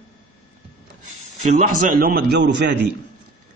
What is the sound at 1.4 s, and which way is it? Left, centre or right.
A man's voice, right.